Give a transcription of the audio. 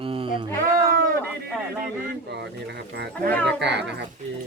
ก็นี่แหละครับบรรยากาศนะครับที่